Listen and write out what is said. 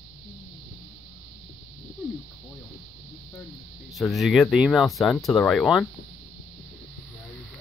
New coil. I'm starting to taste. So did you get the email sent to the right one?